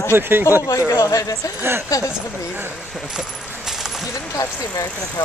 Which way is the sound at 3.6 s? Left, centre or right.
Centre.